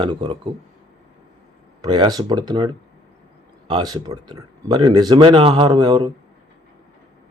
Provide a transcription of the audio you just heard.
దాని కొరకు ప్రయాసపడుతున్నాడు, ఆశపడుతున్నాడు. మరి నిజమైన ఆహారం ఎవరు?